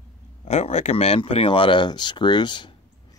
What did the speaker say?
I don't recommend putting a lot of screws.